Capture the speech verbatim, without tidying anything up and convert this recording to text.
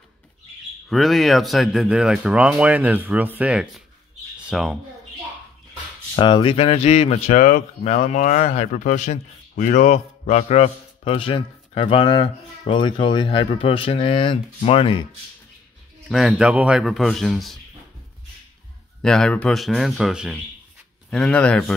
Really upside down, they're like the wrong way and they're real thick. So, uh, Leaf Energy, Machoke, Malamar, Hyper Potion, Weedle, Rockruff, Potion, Carvanha, Rolycoly, Hyper Potion, and Marnie. Man, double Hyper Potions. Yeah, Hyper Potion and Potion. And another Hyper Potion.